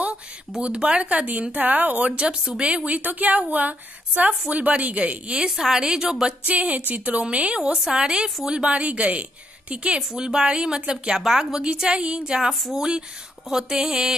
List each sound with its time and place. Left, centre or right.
0.0 s a woman's voice: right
6.4 s a woman's voice: right
9.9 s a woman's voice: centre
12.4 s speech: centre